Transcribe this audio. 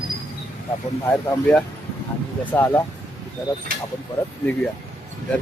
तर आपण बाहेर थांबूया आणि जसा आला की तरच आपण परत निघूया.